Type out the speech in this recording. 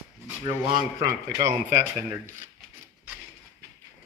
Real long trunk. They call them fat fendered.